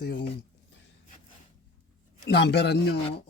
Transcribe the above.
Ito yung numberan nyo.